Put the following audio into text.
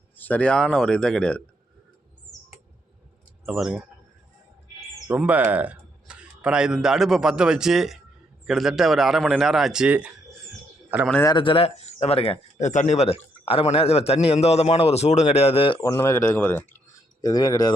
சரியான ஒரு இதே கிடையாது. இதை பாருங்க, ரொம்ப இப்போ நான் இந்த அடுப்பை பற்ற வச்சு கிட்டத்தட்ட ஒரு அரை மணி நேரம் ஆச்சு. அரை மணி நேரத்தில் இதை பாருங்க, தண்ணி பாரு, அரை மணி நேரத்தில் தண்ணி எந்த விதமான ஒரு சூடும் கிடையாது, ஒன்றுமே கிடையாது. பாருங்க, எதுவுமே கிடையாது.